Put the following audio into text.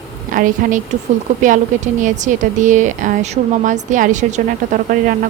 আর এখানে একটু ফুলকপি আলু কেটে নিয়েছি, এটা দিয়ে সুরমা মাছ দিয়ে আরিশের জন্য একটা তরকারি রান্না।